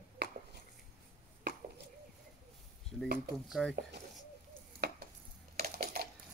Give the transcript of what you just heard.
As julle hier kom kyk.